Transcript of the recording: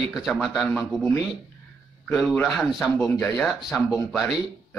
Kecamatan Mangkubumi, Kelurahan Sambong Jaya, Sambong Pari,